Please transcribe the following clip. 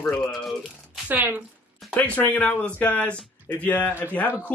Overload. Same. Thanks for hanging out with us, guys. If you have a cool